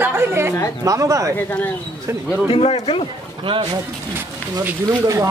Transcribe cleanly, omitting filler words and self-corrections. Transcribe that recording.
मामु कहाँ गए? तिमीलाई।